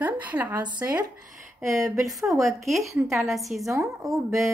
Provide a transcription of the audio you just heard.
العصير بالفواكه نتاع la saison.